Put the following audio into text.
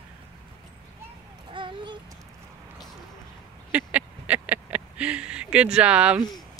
Good job.